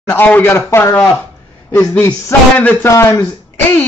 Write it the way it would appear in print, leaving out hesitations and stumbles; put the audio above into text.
All we got to fire off is the Sign of the Times.